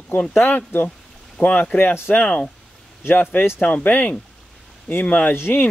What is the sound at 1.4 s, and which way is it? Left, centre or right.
Speech, left.